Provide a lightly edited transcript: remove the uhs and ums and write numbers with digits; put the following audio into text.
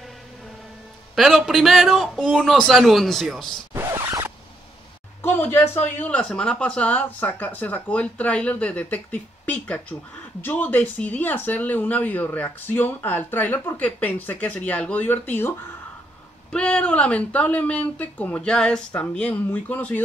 Pero primero, unos anuncios. Como ya es sabido, la semana pasada se sacó el tráiler de Detective Pikachu. Yo decidí hacerle una videoreacción al tráiler porque pensé que sería algo divertido. Pero lamentablemente, como ya es también muy conocido,